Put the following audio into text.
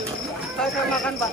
Pak, saya makan, Pak.